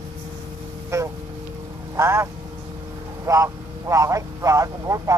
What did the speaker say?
ฮะ หลอกให้กูพูดตอน